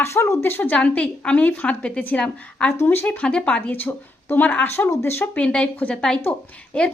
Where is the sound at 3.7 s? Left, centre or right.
Left.